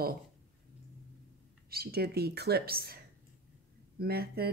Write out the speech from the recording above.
She did the clips method.